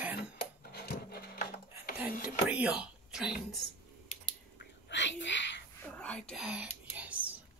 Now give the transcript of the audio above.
And then the Brio trains. Right there. Right there, yes.